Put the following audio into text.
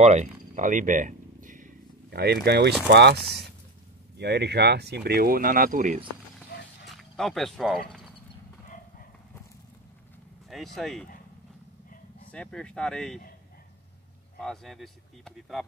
Olha aí, tá liberto. Aí ele ganhou espaço e aí ele já se embreou na natureza. Então, pessoal, é isso aí. Sempre eu estarei fazendo esse tipo de trabalho.